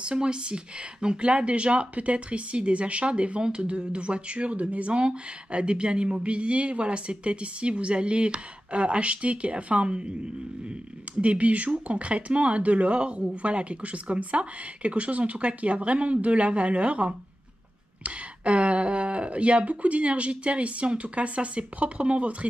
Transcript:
Ce mois-ci. Donc là, déjà, peut-être ici des achats, des ventes de voitures, de maisons, des biens immobiliers. Voilà, c'est peut-être ici, vous allez acheter, enfin, des bijoux concrètement, hein, de l'or ou voilà, quelque chose comme ça. Quelque chose en tout cas qui a vraiment de la valeur. Il y a beaucoup d'énergie terre ici, en tout cas, ça c'est proprement votre